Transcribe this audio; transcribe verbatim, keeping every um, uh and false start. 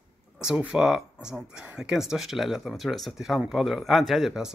Sofa og sånt. Det er ikke den største leiligheten, men jeg tror det er syttifem kvadrat. Jeg har en tredje P C.